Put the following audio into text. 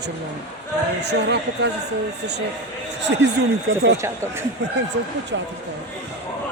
Червоно. Що гра покаже, це ще ізюмінка. Це початок. Це початок, так.